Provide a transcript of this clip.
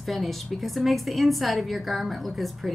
Finish because it makes the inside of your garment look as pretty.